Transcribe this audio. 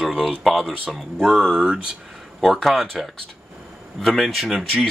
Or those bothersome words or context. The mention of G.